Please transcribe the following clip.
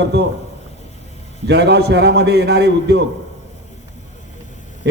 करतो. जळगाव शहरामध्ये येणारे उद्योग.